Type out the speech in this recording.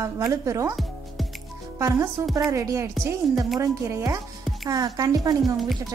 வலுப்பெறும். பாருங்கள், சூப்பராக ரெடி ஆயிடுச்சு இந்த முருங்கைக்கீரையை. கண்டிப்பாக நீங்கள் உங்கள் வீட்டில்.